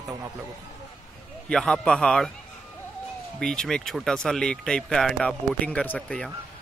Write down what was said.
हूँ आप लोगों को। यहाँ पहाड़, बीच में एक छोटा सा लेक टाइप का, एंड आप बोटिंग कर सकते हैं यहाँ।